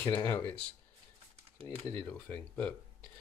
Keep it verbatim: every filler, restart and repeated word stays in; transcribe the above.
It out, it's, it's only a diddly little thing, but.